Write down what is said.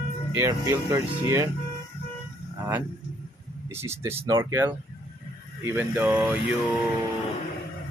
Air filter is here. And this is the snorkel. Even though you